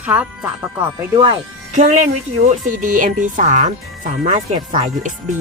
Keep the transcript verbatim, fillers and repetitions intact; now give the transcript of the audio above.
ครับ จะประกอบไปด้วย เครื่องเล่นวิทยุ ซี ดี เอ็ม พี สาม สามารถเสียบสาย ยู เอส บี.